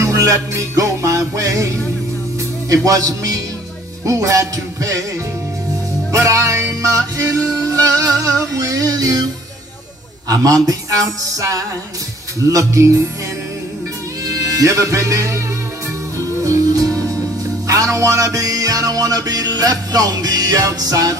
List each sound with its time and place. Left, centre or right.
0.0 s music: right
6.1 s music: right
10.2 s music: right
14.2 s music: right
16.4 s music: right
16.8 s music: centre
17.6 s music: right